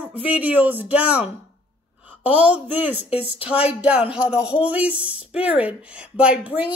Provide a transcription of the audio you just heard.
Videos down. All this is tied down. How the Holy Spirit, by bringing